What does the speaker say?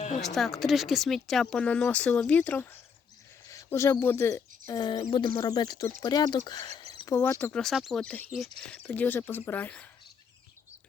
Ось так, трішки сміття понаносило вітром. Уже будемо робити тут порядок, поливати, просапувати і тоді вже позбираємо.